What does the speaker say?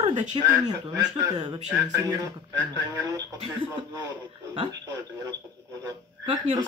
Да чека нету. Ну что ты вообще несерьезно как-то. Это не Роспотребнадзор. А? Что это не Роспотребнадзор? Как не